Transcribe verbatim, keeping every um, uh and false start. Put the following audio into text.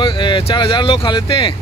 चार हज़ार लोग खा लेते हैं।